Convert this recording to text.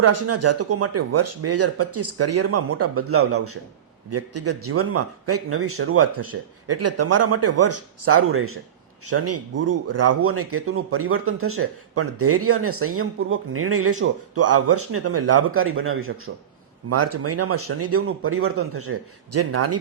રાશિના જાતકો માટે વર્ષ 2025 કરિયરમાં મોટા બદલાવ લાવશે. વ્યક્તિગત જીવનમાં કંઈક નવી શરૂઆત થશે, એટલે તમારા માટે વર્ષ સારું રહેશે. શનિ, ગુરુ, રાહુ અને કેતુનું પરિવર્તન થશે, પણ ધૈર્ય અને સંયમપૂર્વક નિર્ણય લેશો તો આ વર્ષને તમે લાભકારી બનાવી શકશો. માર્ચ મહિનામાં શનિદેવનું પરિવર્તન થશે, જે નાની